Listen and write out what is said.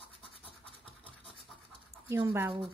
Y un baúl.